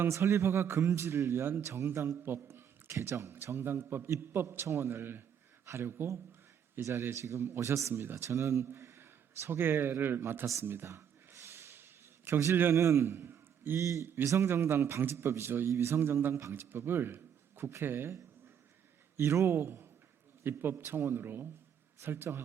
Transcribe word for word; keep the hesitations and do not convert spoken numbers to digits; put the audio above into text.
설립허가 금지를 위한 정당법 개정, 정당법 입법 청원을 하려고 이 자리에 지금 오셨습니다. 저는 소개를 맡았습니다. 경실련은 이 위성정당 방지법이죠. 이 위성정당 방지법을 국회 일 호 입법 청원으로 설정하고.